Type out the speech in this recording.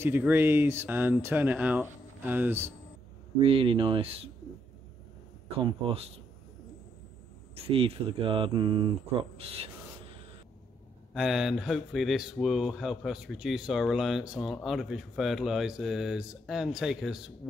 Degrees and turn it out as really nice compost feed for the garden, crops. And hopefully this will help us reduce our reliance on artificial fertilizers and take us